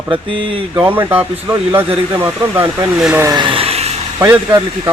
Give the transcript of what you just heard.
ప్రతి గవర్నమెంట్ ఆఫీసులో ఇలా జరిగితే మాత్రం దానిపైన నేను పై అధికారులకి.